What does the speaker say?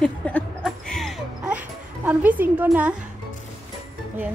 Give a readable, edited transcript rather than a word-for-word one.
Ay, harvesting ko na. Ayan.